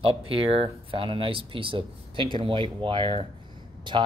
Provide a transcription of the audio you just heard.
Up here, found a nice piece of pink and white wire, tied.